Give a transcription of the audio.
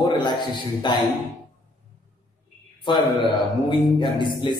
Relaxation time for moving or displacing.